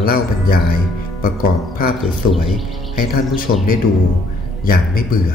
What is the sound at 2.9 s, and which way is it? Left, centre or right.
Speech, left.